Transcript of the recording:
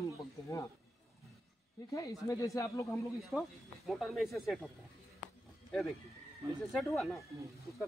बोलते हैं। हाँ ठीक है। इसमें जैसे आप लोग, हम लोग इसको मोटर में ऐसे सेट होता है, ये देखिए ऐसे सेट हुआ ना, उसका।